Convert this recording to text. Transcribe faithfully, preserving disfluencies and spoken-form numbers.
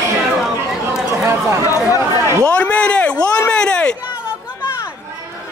One minute, one minute. Come on.